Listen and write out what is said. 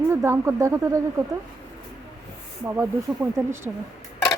এগুলোর দাম কত দেখো তো রাজা, কত? বাবা, 245 টাকা।